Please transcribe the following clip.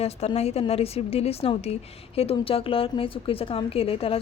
असतानाही त्यांना रिसिप्ट दिलीच नव्हती. हे तुमच्या क्लर्कने चुकीचं काम केले, त्याला.